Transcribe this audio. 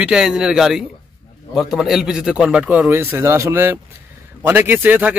Beta ইঞ্জিনের গাড়ি বর্তমান এলপিজিতে কনভার্ট করা রয়েছে। যারা আসলে অনেকেই চেয়ে থাকে।